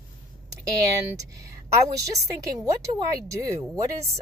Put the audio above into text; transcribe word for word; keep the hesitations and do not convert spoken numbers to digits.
And I was just thinking, what do I do? What is